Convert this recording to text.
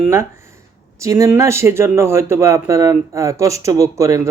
চিনেন না, সেজন্য হয়তোবা আপনারা কষ্ট ভোগ করেন।